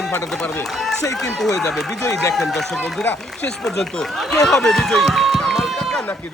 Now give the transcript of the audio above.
ফাটাতে পারবে সেই কিন্তু হয়ে যাবে বিজয়ী। দেখেন দর্শক বন্ধুরা, শেষ পর্যন্ত কে হবে বিজয়ী, কামাল কাকা নাকি?